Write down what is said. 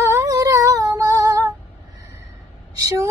Rama.